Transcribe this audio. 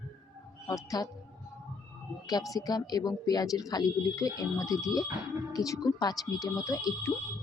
অর্থাৎ ক্যাপসিকাম এবং পেঁয়াজের ফালিগুলিকে এর মধ্যে দিয়ে কিছুক্ষণ 5 মিনিটের মতো একটু।